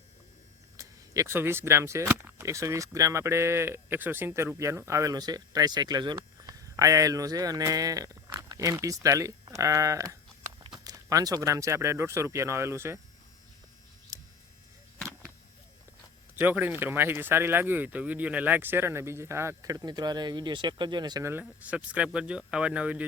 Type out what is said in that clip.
120 ગ્રામ છે. 120 ગ્રામ આપણે 170 રૂપિયાનું આવેલું છે. ટ્રાયસાયક્લાઝોલ આઈઆઈએલનું છે અને M45 આ 500 ગ્રામ છે, આપણે 150 રૂપિયાનું આવેલું છે. જો ખેડૂત મિત્રો, માહિતી સારી લાગી હોય તો વિડીયોને લાઇક, શેર અને બીજી આ ખેડૂત મિત્રો હારે વિડીયો શેર કરજો અને ચેનલને સબસ્ક્રાઈબ કરજો. આવા જ નવા વિડીયો.